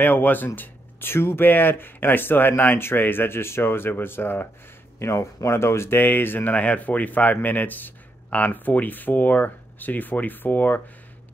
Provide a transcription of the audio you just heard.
Mail wasn't too bad, and I still had 9 trays. That just shows it was, you know, one of those days. And then I had 45 minutes on 44, City 44.